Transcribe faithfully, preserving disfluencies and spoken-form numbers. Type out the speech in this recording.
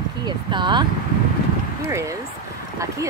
Aquí está. Here is. Aquí.